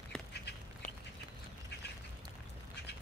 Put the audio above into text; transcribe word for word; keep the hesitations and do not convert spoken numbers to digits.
(no speech)